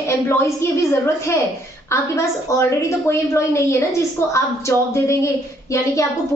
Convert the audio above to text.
Employees की अभी जरूरत है, आपके पास ऑलरेडी तो कोई एम्प्लॉय नहीं है ना जिसको आप जॉब दे देंगे, यानी कि आपको।